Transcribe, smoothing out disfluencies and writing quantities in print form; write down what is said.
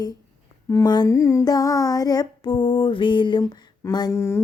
മന്ദാരപ്പൂവിലും.